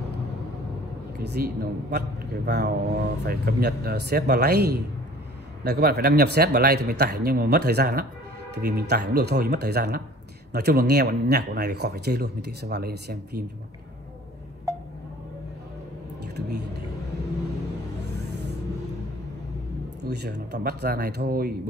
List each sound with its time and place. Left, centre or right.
1.2 s a man's voice: right
16.3 s speech: right
18.1 s a sound: right
20.1 s speech: right